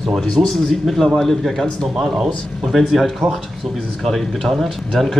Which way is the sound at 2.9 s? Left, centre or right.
Centre.